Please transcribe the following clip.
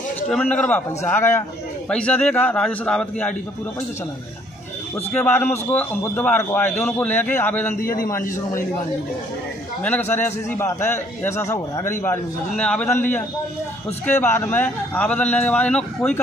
Statement करवा, पैसा आ गया, पैसा देखा राजेश रावत की आईडी पर पूरा पैसा चला गया। उसके बाद में उसको बुधवार को आए थे, उनको लेके आवेदन दिए दीवान जी, शिरोमणि दीवान जी को। मैंने कहा सर ऐसी ऐसी बात है, ऐसा ऐसा हो रहा है गरीब आदमी से, जिनने आवेदन लिया। उसके बाद में आवेदन लेने वाले ना कोई।